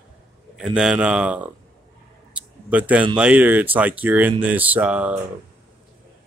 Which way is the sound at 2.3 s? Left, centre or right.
Centre.